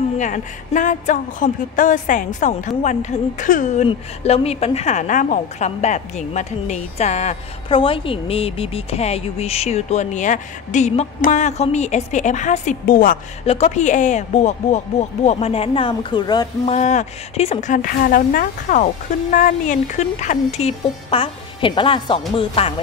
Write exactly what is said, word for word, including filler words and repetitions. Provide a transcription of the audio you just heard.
ำงานหน้าจอคอมพิวเตอร์แสงส่องทั้งวันทั้งคืน แล้วมีปัญหาหน้าหมองคล้ำแบบหญิงมาทางนี้จ้า เพราะว่าหญิงมี บี บี Care ยู วี Shield ตัวเนี้ยดีมากๆ เขามี เอส พี เอฟ ห้าสิบ บวก แล้วก็ พี เอ บวกบวกบวกบวกมาแนะนำคือเลิศมาก ที่สำคัญทาแล้วหน้าขาวขึ้นหน้าเนียนขึ้นทันทีปุ๊บปั๊บ เห็นปะล่ะสองมือต่างไป